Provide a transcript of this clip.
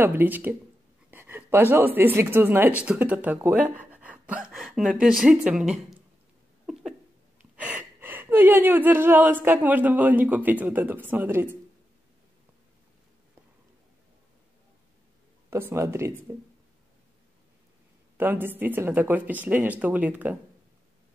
Табличке. Пожалуйста, если кто знает, что это такое, напишите мне. Но я не удержалась, как можно было не купить вот это, посмотрите. Посмотрите. Там действительно такое впечатление, что улитка.